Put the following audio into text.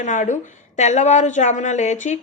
నాడు తెల్లవారుజామున లేచి.